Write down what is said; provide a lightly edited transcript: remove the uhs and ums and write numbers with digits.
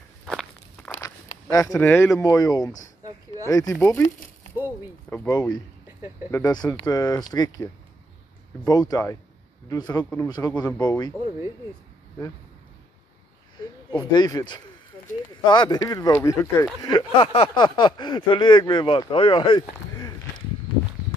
Echt een hele mooie hond. Dankjewel. Heet die Bobby? Bowie. Oh, Bowie. Dat is het strikje. De bowtie. Dat doen ze toch ook, noemen ze toch ook wel eens een Bowie? Oh, dat weet ik niet. Ja? Geen idee. Of David. Van David. Ah, David Bowie, oké. Zo leer ik weer wat. Hoi hoi.